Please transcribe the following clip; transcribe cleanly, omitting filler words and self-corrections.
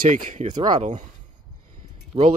Take your throttle, roll